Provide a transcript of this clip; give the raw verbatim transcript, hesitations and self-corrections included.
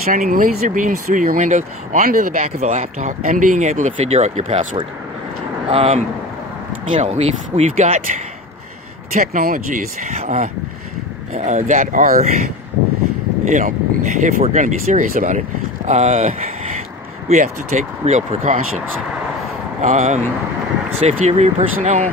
Shining laser beams through your windows onto the back of a laptop and being able to figure out your password. Um, you know, we've, we've got technologies uh, uh, that are, you know, if we're gonna be serious about it, uh, we have to take real precautions. Um, safety of your personnel.